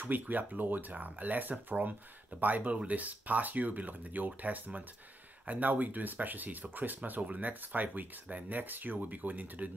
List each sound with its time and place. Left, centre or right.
0.0 s speech: right